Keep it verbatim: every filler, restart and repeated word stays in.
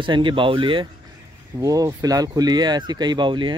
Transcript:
हुसैन की बावली है, वो फ़िलहाल खुली है, ऐसी कई बावली हैं।